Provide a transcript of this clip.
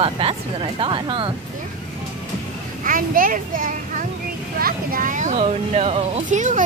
A lot faster than I thought, huh? Yeah. And there's the hungry crocodile. Oh no. Two.